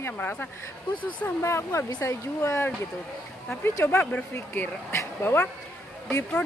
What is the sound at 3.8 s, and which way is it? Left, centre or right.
Speech, left.